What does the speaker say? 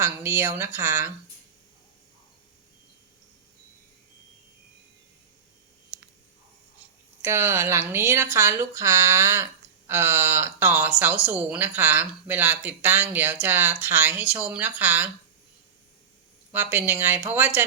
ฝั่งเดียวนะคะ ก็หลังนี้นะคะลูกค้า ต่อเสาสูงนะคะ เวลาติดตั้งเดี๋ยวจะถ่ายให้ชมนะคะ ว่าเป็นยังไงเพราะว่าจะ